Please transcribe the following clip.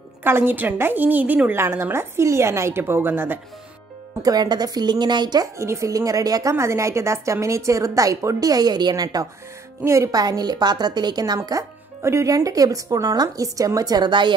കളഞ്ഞിട്ടുണ്ട്. ഇനി ഇതിനുള്ളിലാണ് നമ്മൾ ഫില്ല് ചെയ്യാനായിട്ട് പോകുന്നത്. നമുക്ക് വേണ്ടത് ഫില്ലിങ്ങിനായിട്ട് ഇനി ഫില്ലിങ് റെഡിയാക്കാം. അതിനായിട്ട് ഇതാ സ്റ്റെമ്മിനെ ചെറുതായി പൊടിയായി അരിയണം കേട്ടോ. ഇനി ഒരു പാത്രത്തിലേക്ക് നമുക്ക് ഒരു 2 ടേബിൾ സ്പൂണോളം ഈ സ്റ്റെമ്മ് ചെറുതായി